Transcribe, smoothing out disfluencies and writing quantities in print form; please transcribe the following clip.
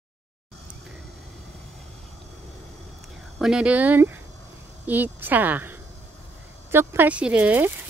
오늘은 2차 쪽파씨를